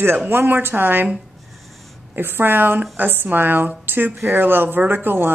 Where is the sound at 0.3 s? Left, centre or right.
Right.